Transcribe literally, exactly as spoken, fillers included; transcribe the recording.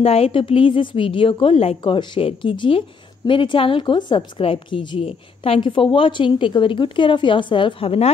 आए तो प्लीज़ इस वीडियो को लाइक और शेयर कीजिए, मेरे चैनल को सब्सक्राइब कीजिए। Thank you for watching. Take a very good care of yourself. Have a nice.